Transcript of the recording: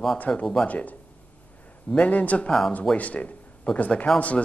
Our total budget. Millions of pounds wasted because the council.